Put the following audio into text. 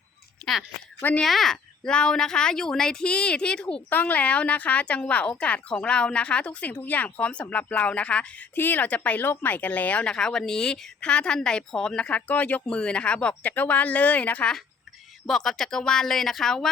อ่ะวันนี้เรานะคะอยู่ในที่ที่ถูกต้องแล้วนะคะ จังหวะโอกาสของเรานะคะ ทุกสิ่งทุกอย่างพร้อมสำหรับเรานะคะ ที่เราจะไปโลกใหม่กันแล้วนะคะ วันนี้ถ้าท่านใดพร้อมนะคะ ก็ยกมือนะคะ บอกจักรวาลเลยนะคะ บอกกับจักรวาลเลยนะคะว่า